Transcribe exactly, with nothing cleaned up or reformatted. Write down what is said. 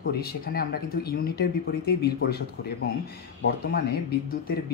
করি, সেখানে আমরা কিন্তু ইউনিটের বিপরীতেই বিল পরিশোধ করি এবং বর্তমানে বিদ্যুতের।